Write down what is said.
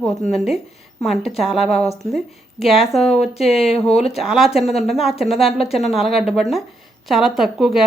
పోతుందండి. మంట చాలా బాగా వస్తుంది. గ్యాస్ వచ్చే హోల్ చాలా చిన్నది ఉంటుంది. ఆ చిన్న దాంట్లో చిన్న నలగ అడ్డుపడినా చాలా తక్కువ గ్యాస్.